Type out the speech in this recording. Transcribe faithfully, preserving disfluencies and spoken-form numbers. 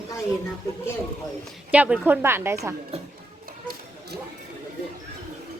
ไก่นะเป็นแก้วข่อย เจ้าเป็นคนบ้านใดซะ?